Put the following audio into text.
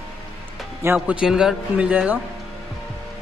यहाँ आपको chain guard मिल जाएगा।